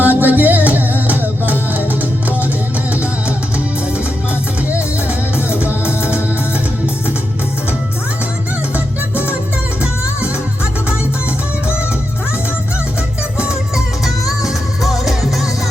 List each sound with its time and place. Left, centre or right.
0.0 s music: right
5.5 s music: right
13.4 s music: centre
14.0 s music: centre